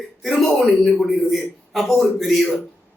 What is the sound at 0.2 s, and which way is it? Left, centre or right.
A man's voice, centre.